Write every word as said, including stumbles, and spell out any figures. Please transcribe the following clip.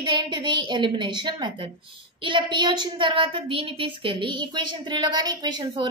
ఇదేంటిది? Elimination method. ఇలా P వచ్చిన తర్వాత దీన్ని తీసుకెళ్ళి ఈక్వేషన్ త్రీలో కానీ ఈక్వేషన్ ఫోర్.